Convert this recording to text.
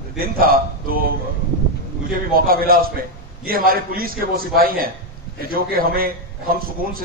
दिन था, तो मुझे भी मौका मिला उसमें। ये हमारे पुलिस के वो सिपाही हैं कि जो कि हम सुकून से।